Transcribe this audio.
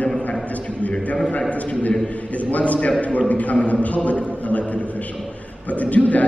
Democratic district leader. Democratic district leader is one step toward becoming a public elected official. But to do that,